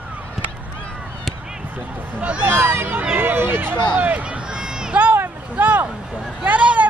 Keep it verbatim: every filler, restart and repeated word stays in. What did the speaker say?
Go, Emily, go. Get it,